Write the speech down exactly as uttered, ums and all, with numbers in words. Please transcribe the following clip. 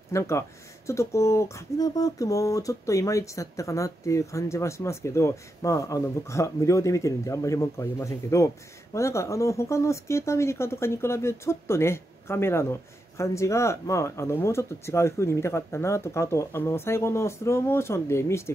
なんか、ちょっとこう、カメラワークもちょっといまいちだったかなっていう感じはしますけど、まあ、あの、僕は無料で見てるんであんまり文句は言えませんけど、まあ、なんか、あの、他のスケートアメリカとかに比べるとちょっとね、カメラの感じが、まあ、あの、もうちょっと違う風に見たかったなとか、あと、あの、最後のスローモーションで見せて